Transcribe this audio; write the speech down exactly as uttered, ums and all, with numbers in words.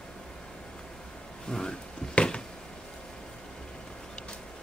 Right.